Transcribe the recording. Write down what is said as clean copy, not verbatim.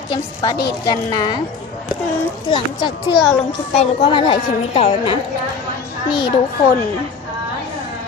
เกมสปาร์ดิกันนะ หลังจากที่เราลงคลิปไปเราก็มาถ่ายคลิปนี้ต่อนะ นี่ทุกคน